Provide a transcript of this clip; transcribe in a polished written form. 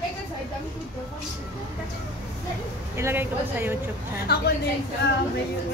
Ilagay ko to sa YouTube channel. Ako din.